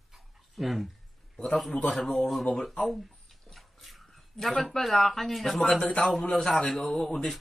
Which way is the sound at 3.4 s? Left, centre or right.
Centre.